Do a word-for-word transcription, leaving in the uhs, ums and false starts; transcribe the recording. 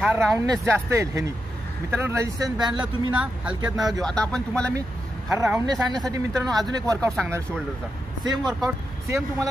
हा राऊंडनेस जास्त येईल ह्यानी. मित्रांनो, रेजिस्टन्स बँडला तुम्ही ना हलक्यात नका घेऊ. आता आपण तुम्हाला मी हा राऊंडनेस आणण्यासाठी मित्रांनो अजून एक वर्कआउट सांगणार शोल्डरचा. Same workout, same तुम्हाला.